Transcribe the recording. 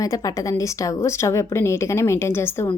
అయితే పట్టదండి stove. Stove ఎప్పుడు నీట్గానే మెయింటైన్ చేస్తూ.